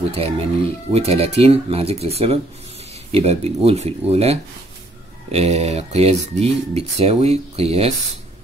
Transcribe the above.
1030 مع ذكر السبب. يبقى بنقول في الأولى قياس دي بتساوي قياس.